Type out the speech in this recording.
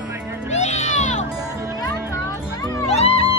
Yeah!